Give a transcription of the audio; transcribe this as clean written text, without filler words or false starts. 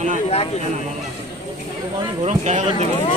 গরম।